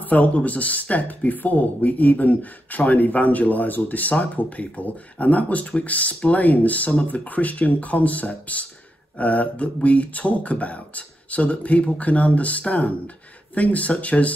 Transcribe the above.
Felt there was a step before we even try and evangelise or disciple people, and that was to explain some of the Christian concepts that we talk about so that people can understand. Things such as